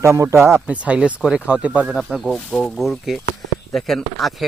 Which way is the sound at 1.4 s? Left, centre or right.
Right.